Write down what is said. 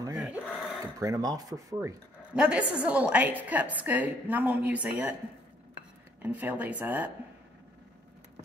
There. You can print them off for free. Now this is a little 1/8 cup scoop, and I'm going to use it and fill these up.